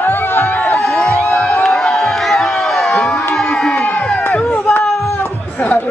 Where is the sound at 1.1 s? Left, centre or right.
Left.